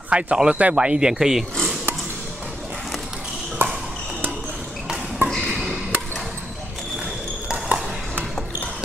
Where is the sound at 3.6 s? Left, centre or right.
Right.